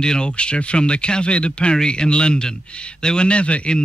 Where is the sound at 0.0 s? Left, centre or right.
Left.